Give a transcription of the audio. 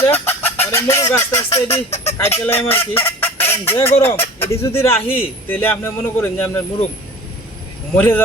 মানে মুরগ আস্তে আস্তে এটি কাটতে লাইম আর কি, কারণ যে গরম এটি যদি রাহি তাহলে আপনি মনে করেন যে আপনার মুরগ মরে।